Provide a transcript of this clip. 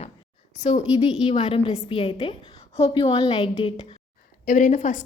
So ఇది ఈ వారం రెసిపీ అయితే. Hope you all liked it. ఎవరైనా ఫస్ట్